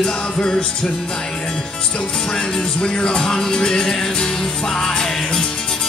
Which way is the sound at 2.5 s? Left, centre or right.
Centre.